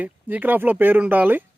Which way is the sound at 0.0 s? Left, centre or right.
Right.